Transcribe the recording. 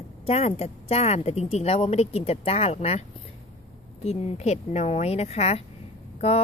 จ้านจัดจ้านแต่จริงๆแล้วว่าไม่ได้กินจัดจ้านหรอกนะ กินเผ็ดน้อยนะคะ ก็